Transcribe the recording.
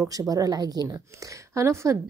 بره العجينة. هنفض.